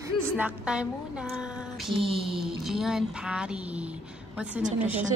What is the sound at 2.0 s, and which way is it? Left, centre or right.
Speech, right.